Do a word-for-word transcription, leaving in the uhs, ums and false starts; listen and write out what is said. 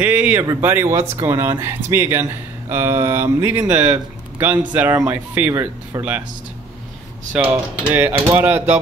Hey everybody, what's going on? It's me again. Uh, I'm leaving the guns that are my favorite for last. So the Iwata.